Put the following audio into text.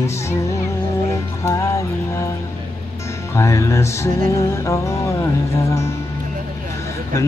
是快乐，快乐是偶尔的。